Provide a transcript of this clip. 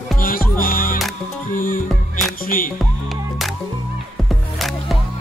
Class 1, 2, and 3.